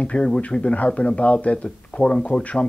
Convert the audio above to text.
Period, which we've been harping about, that the quote-unquote Trump